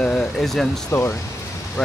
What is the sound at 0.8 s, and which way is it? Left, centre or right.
Speech, left.